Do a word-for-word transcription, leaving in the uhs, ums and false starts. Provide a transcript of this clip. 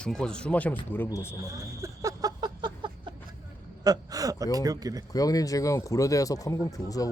중국에서 술 마시면서 노래 불렀어 나. 그 형, 개웃기네. 그 형님 지금 고려대에서 컴공 교수하고.